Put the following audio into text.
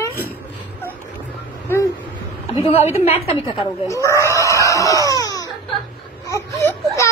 अभी तो मैथ का भी क्या करोगे?